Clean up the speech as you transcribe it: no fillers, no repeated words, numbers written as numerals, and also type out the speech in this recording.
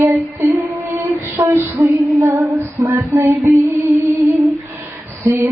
Тих, що йшли на смертний бій. Всі.